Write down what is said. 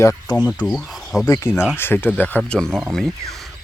Tomato হবে কি না সেটা দেখার জন্য আমি।